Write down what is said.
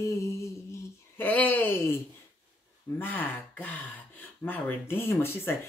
Hey, my God, my Redeemer. She said,